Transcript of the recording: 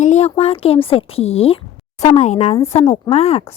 เรียกว่าเกมเศรษฐี สมัยนั้นสนุกมาก